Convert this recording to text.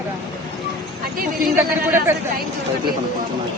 అంటే కుకింగ్ దగ్గర కూడా పెద్ద టైం దొరకట్లేదు.